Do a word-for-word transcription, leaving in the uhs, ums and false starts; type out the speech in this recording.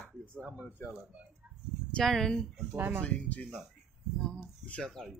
也是他们的家人来。家人来吗？很多都是英军的。哦。不下大雨。